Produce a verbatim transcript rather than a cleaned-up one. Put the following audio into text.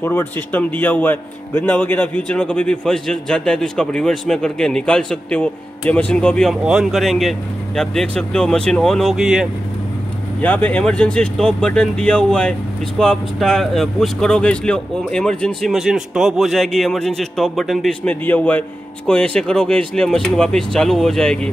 Forward system दिया हुआ है। गन्ना वगैरह फ्यूचर में कभी भी फंस जाता है तो इसका आप रिवर्स में करके निकाल सकते हो। ये मशीन को अभी हम ऑन करेंगे, ये आप देख सकते हो मशीन ऑन हो गई है। यहाँ पे emergency stop button दिया हुआ है, इसको आप पुश करोगे इसलिए emergency machine stop हो जाएगी। Emergency stop button भी इसमें दिया हुआ है, इसको ऐसे करोगे इसलिए मशीन वापस चालू हो जाएगी।